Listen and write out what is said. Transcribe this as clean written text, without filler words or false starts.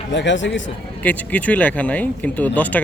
লেখা আছে কিছু? কিছুই লেখা নাই, কিন্তু 10 টাকা।